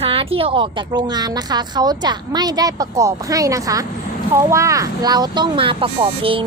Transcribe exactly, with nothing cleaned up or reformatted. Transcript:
ที่เอาออกจากโรงงานนะคะ เขาจะไม่ได้ประกอบให้นะคะ เพราะว่าเราต้องมาประกอบเอง